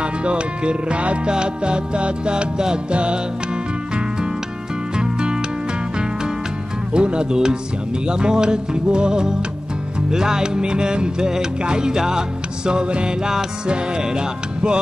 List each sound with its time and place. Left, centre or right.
0.0 s music: right
2.9 s music: right
4.9 s music: right
6.9 s music: right
13.2 s music: centre
13.7 s music: right